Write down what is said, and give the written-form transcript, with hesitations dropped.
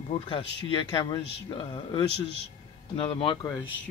Broadcast studio cameras, Ursas, another micro.